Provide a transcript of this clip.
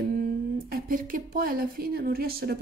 È perché poi alla fine non riesce ad